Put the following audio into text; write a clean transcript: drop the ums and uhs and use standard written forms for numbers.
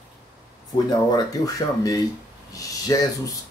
Foi na hora que eu chamei Jesus.